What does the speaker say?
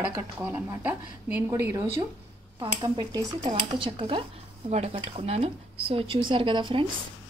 వడకట్టుకోవాలన్నమాట. నేను కూడా ఈరోజు పాకం పెట్టేసి తర్వాత చక్కగా వడకట్టుకున్నాను. సో చూసారు కదా ఫ్రెండ్స్.